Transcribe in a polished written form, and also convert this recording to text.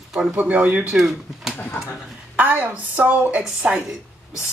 Going to put me on YouTube. I am so excited.